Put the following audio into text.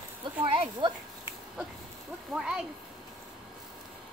Look, more eggs. Look, look, look, more eggs.